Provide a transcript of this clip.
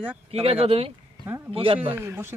কি গাঁথবা তুমি? হ্যাঁ, কি গাঁথবা? বসে।